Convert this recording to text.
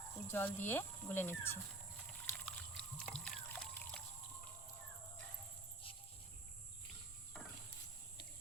জল দিয়ে গুলে নিচ্ছি।